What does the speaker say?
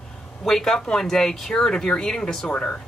Wake up one day cured of your eating disorder.